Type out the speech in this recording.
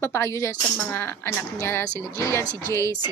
Papayo siya sa mga anak niya, sila Jillian, si Jay, si